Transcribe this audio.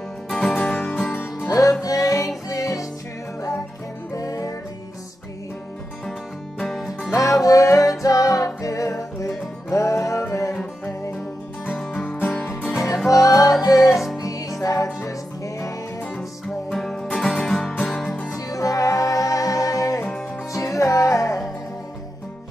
Of things this true I can barely speak. My words are filled with love and pain, and a faultless peace I just can't explain. Too high, too high.